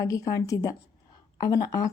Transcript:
ಕಾಣ್ತಿದ್ದ. ಅವನ.